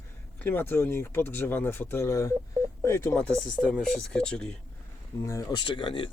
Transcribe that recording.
Klimatronik, podgrzewane fotele. No i tu ma te systemy wszystkie, czyli ostrzeganie.